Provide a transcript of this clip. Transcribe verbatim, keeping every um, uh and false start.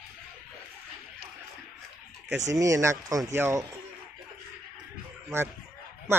ก็สิมีนักท่องเที่ยว มา มา